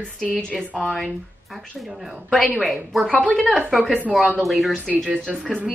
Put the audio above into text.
Stage is on, I actually don't know. But anyway, we're probably gonna focus more on the later stages just because we